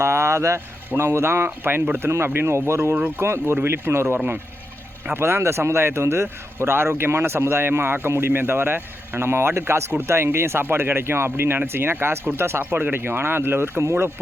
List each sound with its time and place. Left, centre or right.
0.0 s speech: right
0.9 s a man's voice: right
2.0 s a man's voice: right